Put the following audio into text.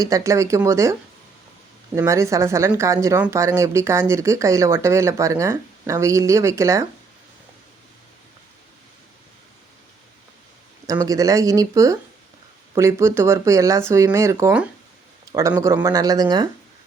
தட்டில் வைக்கும்போது இந்த மாதிரி சலசலன்னு காஞ்சிரும். பாருங்கள் எப்படி காஞ்சிருக்கு, கையில் ஒட்டவே இல்லை பாருங்கள். நான் வெயிலே வைக்கல. நமக்கு இதில் இனிப்பு, புளிப்பு, துவர்ப்பு எல்லா சுவையுமே இருக்கும். உடம்புக்கு ரொம்ப நல்லதுங்க.